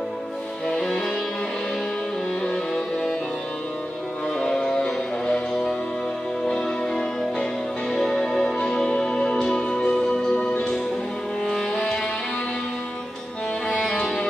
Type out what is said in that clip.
(no speech)